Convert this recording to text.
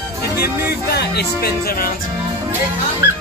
If you move that, it spins around.